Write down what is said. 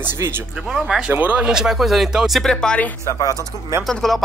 Nesse vídeo? Demorou, marcha. Demorou? A gente vai coisando. Então, se preparem. Você vai pagar tanto, mesmo tanto que o Léo.